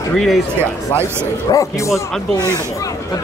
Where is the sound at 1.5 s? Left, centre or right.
Left.